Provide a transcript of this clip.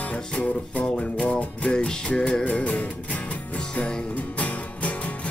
That sort of falling walk they shared the same.